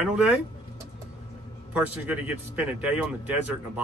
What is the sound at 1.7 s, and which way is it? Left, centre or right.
A man's voice, centre.